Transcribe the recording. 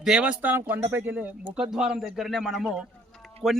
దేవస్థానం కొండపైకి వెళ్ళే ముఖద్వారం దగ్గరనే మనము కొన్ని.